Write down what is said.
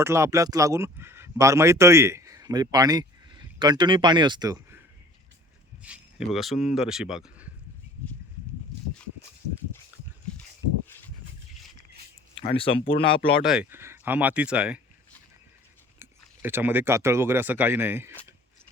प्लॉटला आपल्याच लागून बारमाही तळी आहे, म्हणजे पाणी कंटिन्यू पाणी असतं. हे बघा, सुंदर अशी बाग. आणि संपूर्ण हा प्लॉट आहे हा मातीचा आहे, याच्यामध्ये कातळ वगैरे असं काही नाही.